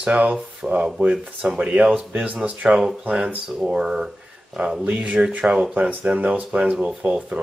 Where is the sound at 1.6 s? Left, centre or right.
Right.